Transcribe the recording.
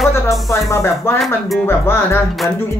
ก็จะทำไฟมาแบบว่าให้มันดูแบบว่านะเหมือนอยู่อิน